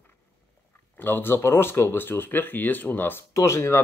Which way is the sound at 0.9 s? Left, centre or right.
Left.